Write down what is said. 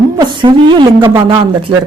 ரொம்ப சிறிய லிங்கமா தான் அந்த இடத்துல.